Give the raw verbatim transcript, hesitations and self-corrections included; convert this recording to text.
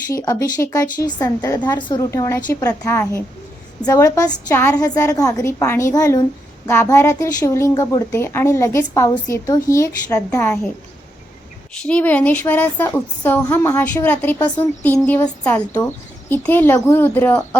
अभिषेकाची संततधार सुरू ठेवण्याची प्रथा आहे. जवळपास चार हजार घागरी पाणी घालून गाभाऱ्यातील शिवलिंग बुडते आणि लगेच पाऊस येतो, ही एक श्रद्धा आहे. श्री वेळणेश्वराचा उत्सव हा महाशिवरात्रीपासून तीन दिवस चालतो. इथे लघुरुद्र.